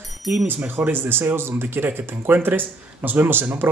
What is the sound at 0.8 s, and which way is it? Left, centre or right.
Speech, right.